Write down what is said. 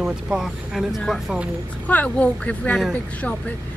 Nowhere to park, and it's quite a far walk. It's quite a walk if we had a big shop.